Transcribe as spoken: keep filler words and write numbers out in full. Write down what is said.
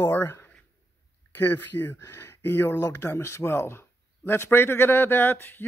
Curfew, in your lockdown as well. Let's pray together that you